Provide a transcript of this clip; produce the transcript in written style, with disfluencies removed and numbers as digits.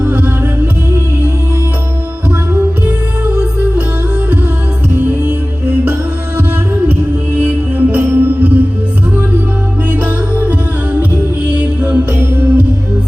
ารมี ขวัญแก้วสง่าราศีด้วยบารมีเพิ่มเป็นกุศลด้วยบารมีเพิ่มเป็นกุ